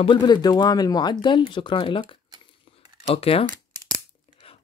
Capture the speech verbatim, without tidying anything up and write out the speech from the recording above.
بلبل الدوام المعدل، شكرا لك. Okay.